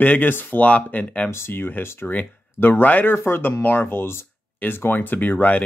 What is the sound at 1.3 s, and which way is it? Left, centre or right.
Speech, left.